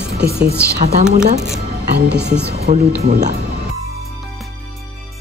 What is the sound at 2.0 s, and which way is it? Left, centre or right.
Speech, right.